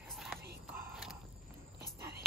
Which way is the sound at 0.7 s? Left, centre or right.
Centre.